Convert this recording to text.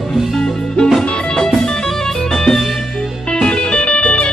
(no speech)